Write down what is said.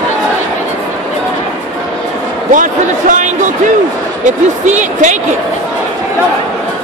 Watch for the triangle too. If you see it, take it.